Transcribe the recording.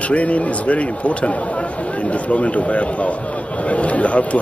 Training is very important in deployment of air power. You have to